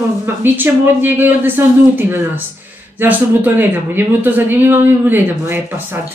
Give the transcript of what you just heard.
Mičemo od njega i onda se on ljuti na nas. Zašto mu to ne damo? Njemu je to zanimljivo, a mi mu ne damo. E pa sad.